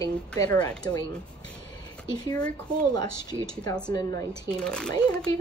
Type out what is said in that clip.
Better at doing. If you recall last year, 2019, or it may have even